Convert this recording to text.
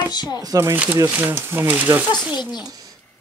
Самое интересное, на мой взгляд. Последнее.